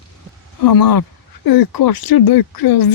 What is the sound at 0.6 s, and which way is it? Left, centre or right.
Speech, left.